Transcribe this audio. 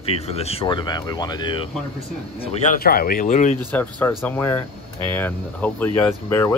Feed for this short event we want to do. 100%. Yeah. So we got to try. We literally just have to start somewhere, and hopefully you guys can bear with.